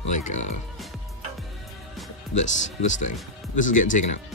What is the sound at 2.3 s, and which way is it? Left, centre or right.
Speech, left.